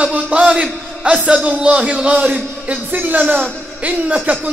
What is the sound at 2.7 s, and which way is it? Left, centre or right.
A man's voice, right.